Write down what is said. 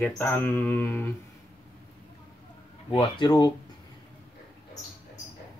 Getan buah jeruk.